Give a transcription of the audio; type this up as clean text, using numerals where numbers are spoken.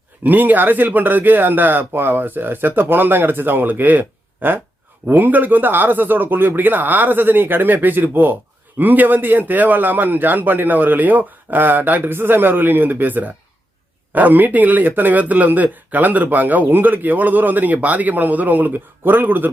நீங்க அரசியல் பண்றதுக்கு அந்த செத்த பணம் தான் கிடைச்சிச்சா உங்களுக்கு? உங்களுக்கு வந்து RSS ஓட கொள்கை பிடிக்கணும், RSS நீங்க கடுமையா பேசிட்டு போ. இங்க வந்து ஏன் தேவையில்லாம ஜான் பாண்டியன் அவர்களையும் டாக்டர் கிருஷ்ணசாமி அவர்களையும் நீ வந்து பேசுற? மீட்டிங்ல எத்தனை பேர்த்துல வந்து கலந்துருப்பாங்க? உங்களுக்கு எவ்வளவு தூரம் வந்து நீங்க பாதிக்கப்படும் போது உங்களுக்கு குரல் கொடுத்துருப்பாங்க.